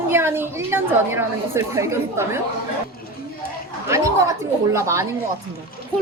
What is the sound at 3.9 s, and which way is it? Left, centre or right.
A woman's voice, centre.